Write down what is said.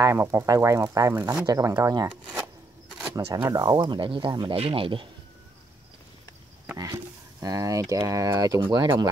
Một tay quay, một tay mình đánh cho các bạn coi nha. Mình sợ nó đổ quá, mình để dưới đây, mình để dưới này đi. Trùng quế đông.